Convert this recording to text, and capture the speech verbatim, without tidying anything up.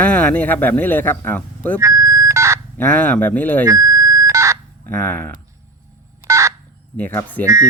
อ่านี่ครับแบบนี้เลยครับอ้าวปึ๊บ อ่าแบบนี้เลย อ่า นี่ครับเสียงจริง